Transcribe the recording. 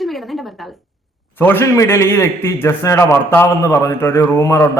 Social മീഡിയയിൽ ഈ വ്യക്തി ജസ്നയുടെ ഭർത്താവെന്ന് പറഞ്ഞിട്ടൊരു റൂമർ.